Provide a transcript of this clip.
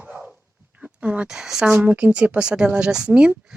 От, в самому кінці посадила жасмін.